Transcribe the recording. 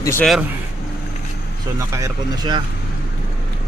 Ni sir. So naka-aircon na siya.